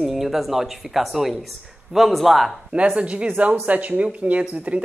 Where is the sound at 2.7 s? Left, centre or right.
Right.